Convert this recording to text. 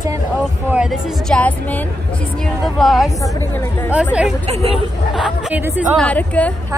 10:04. This is Jasmine. She's new to the vlogs. Oh, sorry. Okay, this is Nautica.